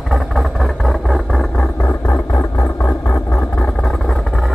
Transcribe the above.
(no speech)